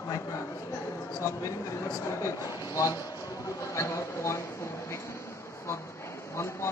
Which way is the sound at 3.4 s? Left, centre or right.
Left.